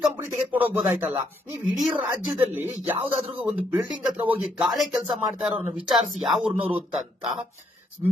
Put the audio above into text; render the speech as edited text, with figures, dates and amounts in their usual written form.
Company ತೆಗೆದುಕೊಂಡು ಹೋಗ್ಬೋದಾಯ್ತಲ್ಲ. ನೀವು ಇಡೀ ರಾಜ್ಯದಲ್ಲಿ ಯಾವ್ದಾದ್ರು ಒಂದು ಬಿಲ್ಡಿಂಗ್ ಹತ್ರ ಹೋಗಿ ಗಾರೆ ಕೆಲಸ ಮಾಡ್ತಾ ಇರೋರ್ನ ವಿಚಾರಿಸಿ ಯಾವ ಊರ್ನವರು ಅಂತ.